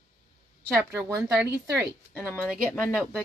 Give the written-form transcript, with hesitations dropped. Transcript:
Chapter 133. And I'm going to get my notebook.